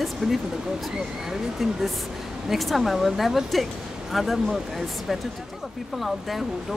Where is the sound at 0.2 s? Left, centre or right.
Centre.